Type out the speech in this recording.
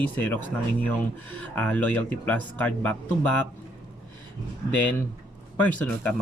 Xerox ng inyong Loyalty Plus card back to back. Then, personal ka.